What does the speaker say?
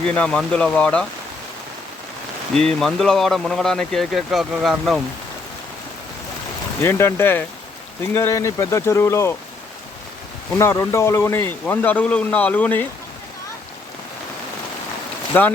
మందులవాడ. ఈ మందులవాడ మునగడానికి ఏకైక కారణం ఏంటంటే సింగరేణి పెద్ద చెరువులో ఉన్న రెండో అలుగుని 100 అడుగులు ఉన్న అలుగుని దాన్ని.